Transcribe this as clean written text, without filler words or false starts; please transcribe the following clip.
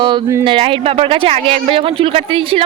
রাহির বাবার কাছে আগে একবার যখন চুল কাটতে দিয়েছিলাম।